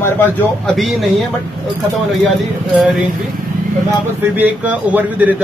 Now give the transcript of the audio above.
हमारे पास जो अभी नहीं है बट खत्म होने वाली रेंज भी। तो मैं आपको फिर भी एक ओवरव्यू दे देता।